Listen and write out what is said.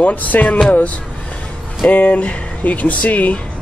I want to sand those, and you can see